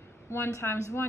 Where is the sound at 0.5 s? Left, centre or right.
Left.